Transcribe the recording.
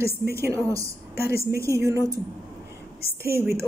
That is making you not to stay with.